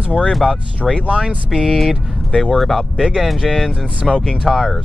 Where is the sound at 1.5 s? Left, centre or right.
Centre.